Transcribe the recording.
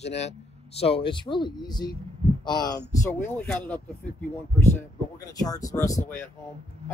Ginett. So it's really easy. So we only got it up to 51%, but we're going to charge the rest of the way at home.